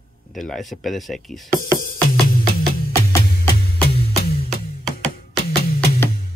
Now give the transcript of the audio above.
De la SPDX.